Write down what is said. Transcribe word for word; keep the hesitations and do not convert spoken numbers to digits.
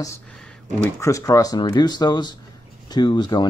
When we crisscross and reduce those, twos go in.